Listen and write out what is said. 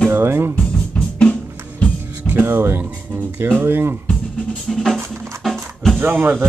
Going, just going and going. The drummer that